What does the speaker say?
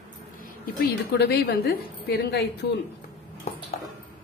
இப்போ இது கூடவே வந்து பெருங்காயத்தூள்.